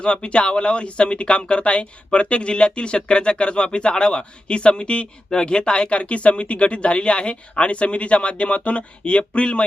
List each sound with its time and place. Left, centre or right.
0.0 s speech: left